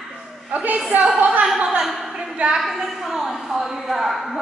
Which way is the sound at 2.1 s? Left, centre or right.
Right.